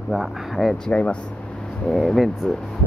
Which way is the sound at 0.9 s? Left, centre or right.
Left.